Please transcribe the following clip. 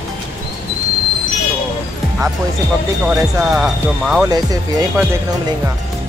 तो आपको ऐसे पब्लिक और ऐसा जो माहौल है सिर्फ यहीं पर देखने को मिलेगा।